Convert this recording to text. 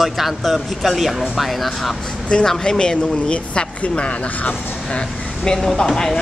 ยการเติมพริกกะเหรี่ยงลงไปนะครับ ซึ่งทำให้เมนูนี้แซ่บขึ้นมานะครับฮะเมนูต่อไปนะ